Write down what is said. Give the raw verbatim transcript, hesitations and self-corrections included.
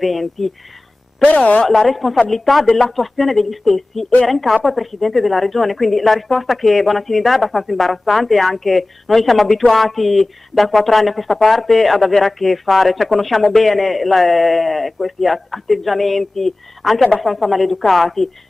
Venti. Però la responsabilità dell'attuazione degli stessi era in capo al Presidente della Regione, quindi la risposta che Bonaccini dà è abbastanza imbarazzante, anche noi siamo abituati da quattro anni a questa parte ad avere a che fare, cioè conosciamo bene la, questi atteggiamenti anche abbastanza maleducati.